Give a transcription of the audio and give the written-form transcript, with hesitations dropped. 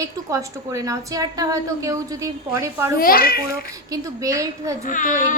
একটু কষ্ট করে নাও। চেয়ারটা হয়তো কেউ যদি পরে পারো পরে করো, কিন্তু বেল্ট, জুতো।